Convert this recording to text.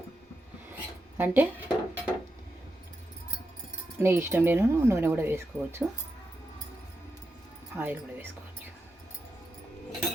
అంటే నీ ఇష్టం లేని నూనె కూడా వేసుకోవచ్చు, ఆయిల్ కూడా వేసుకోవచ్చు.